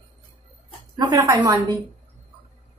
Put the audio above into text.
Ano kinakain mo, Andy?